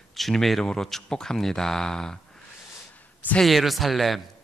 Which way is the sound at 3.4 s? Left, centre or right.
Centre.